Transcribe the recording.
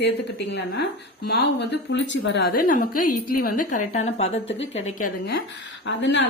சேர்த்துக்கிட்டீங்கன்னா மாவு வந்து புளிச்சு வராது, நமக்கு இட்லி வந்து கரெக்டான பதத்துக்கு கிடைக்காதுங்க. அதனால.